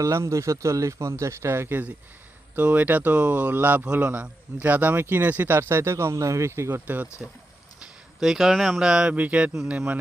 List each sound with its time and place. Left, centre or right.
0.0 s speech: right
6.8 s speech: right
8.2 s speech: centre